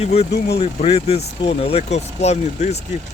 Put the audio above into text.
І ви думали, Бриджстони, легкосплавні диски.